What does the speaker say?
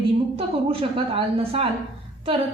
मुक्त करू शकत नसाल तर.